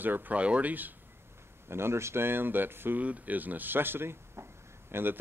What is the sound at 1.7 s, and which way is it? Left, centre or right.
Speech, right.